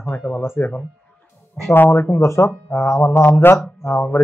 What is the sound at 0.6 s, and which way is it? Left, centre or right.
Speech, left.